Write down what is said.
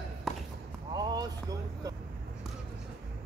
아씨, 너무.